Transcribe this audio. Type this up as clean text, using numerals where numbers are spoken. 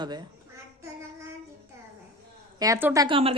হবে। এত টাকা আমার।